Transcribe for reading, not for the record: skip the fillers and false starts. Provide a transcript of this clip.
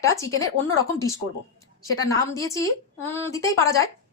একটা চিকেনের অন্যরকম ডিশ করব। সেটা নাম দিয়েছি, দিতেই পারা যায়।